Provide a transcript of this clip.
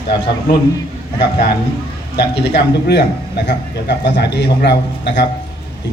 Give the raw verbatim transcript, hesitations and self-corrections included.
จะสนับสนุนนะครับการจัดกิจกรรมทุกเรื่องนะครับ เกี่ยวกับภาษาจีของเรานะครับ